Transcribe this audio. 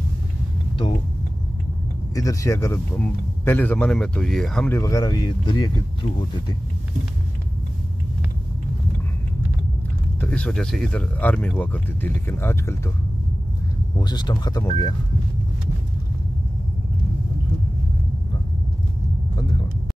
तो इधर से अगर पहले ज़माने में तो ये हमले वगैरह ये दरिया के थ्रू होते थे, तो इस वजह से इधर आर्मी हुआ करती थी, लेकिन आजकल तो वो सिस्टम ख़त्म हो गया। बंद।